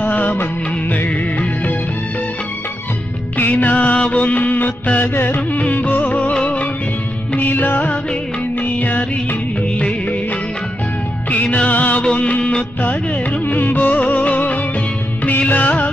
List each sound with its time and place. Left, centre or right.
0.1 s music of bollywood: left
3.5 s music: left
7.3 s music: left
8.7 s music of bollywood: left
11.2 s music: left
13.5 s music: left
15.2 s music of bollywood: left